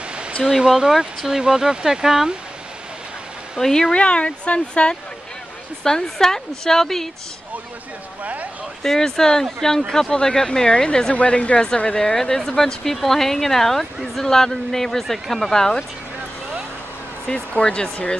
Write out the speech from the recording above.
Julie Waldorf, juliewaldorf.com. Well, here we are at sunset. Sunset in Shell Beach. There's a young couple that got married. There's a wedding dress over there. There's a bunch of people hanging out. These are a lot of the neighbors that come about. See, it's gorgeous here.